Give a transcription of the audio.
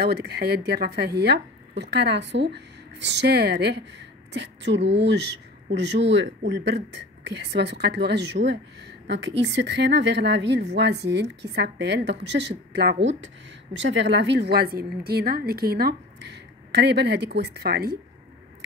وديك الحياة ديال الرفاهية، ولقى راسو في الشارع تحت الثلوج والجوع والبرد، كيحس براسو قاتلو غير الجوع. Donc il se traîna vers la ville voisine qui s'appelle، donc مشى شد la route، مشى vers la ville voisine، المدينة اللي كاينه قريبه لهذيك ويستفالي.